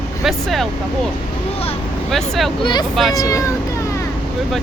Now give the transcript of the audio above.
Веселка, во. Веселку ми побачили. Вибач.